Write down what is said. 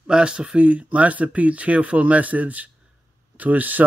Master P tearful message to his son.